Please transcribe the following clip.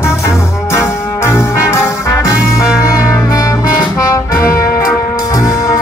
(no speech)